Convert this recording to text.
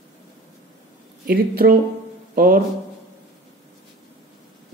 Erythro or